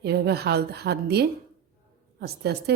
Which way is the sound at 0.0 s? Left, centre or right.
Right.